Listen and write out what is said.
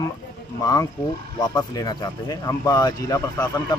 मांग को वापस लेना चाहते हैं। हम जिला प्रशासन का।